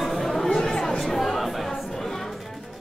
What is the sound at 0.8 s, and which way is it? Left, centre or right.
Music, centre.